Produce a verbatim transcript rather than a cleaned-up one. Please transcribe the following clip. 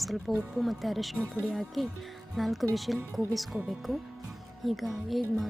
ಸ್ವಲ್ಪ ಉಪ್ಪು ಮತ್ತು ಅರಿಶಿನ ಪುಡಿ ಹಾಕಿ ನಾಲ್ಕು ವಿಷಿಲ್ ಕೂಗಿಸ್ಕೋಬೇಕು. ಈಗ ಹೇಗೆ.